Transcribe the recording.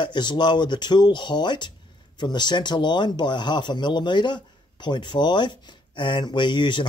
Is lower the tool height from the center line by a half a millimetre, 0.5, and we're using